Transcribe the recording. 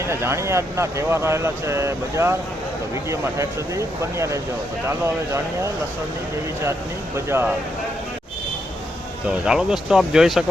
જાણીએ આજના કેવા રહેલા છે બજાર. તો વિડીયોમાં ઠેઠ સુધી બન્યા રહેજો. તો ચાલો હવે જાણીએ લસણની કેવી છે આજની બજાર. તો ચાલો દોસ્તો, આપ જોઈ શકો.